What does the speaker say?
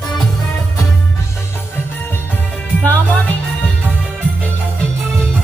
Vamos, mami.